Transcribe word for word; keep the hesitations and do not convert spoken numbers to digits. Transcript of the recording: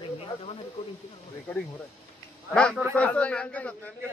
Recording हो रहा है।